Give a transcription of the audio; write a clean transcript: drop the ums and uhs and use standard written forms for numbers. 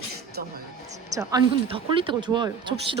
진짜 많이. 진짜. 아니 근데 다 퀄리티가 좋아요. 접시도.